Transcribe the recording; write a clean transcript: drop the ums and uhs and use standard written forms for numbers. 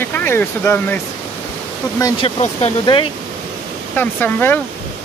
Тікаю сюди вниз. Тут менше просто людей. Там Самвел.